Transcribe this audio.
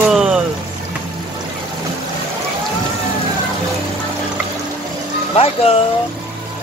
Marco!